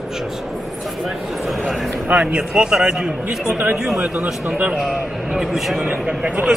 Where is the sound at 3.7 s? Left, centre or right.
Centre.